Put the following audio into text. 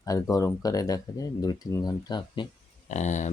আর গরম কড়াই দেখা যায় 2-3 ঘন্টা আপনি।